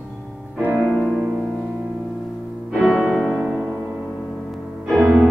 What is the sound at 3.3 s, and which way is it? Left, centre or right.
Music, centre.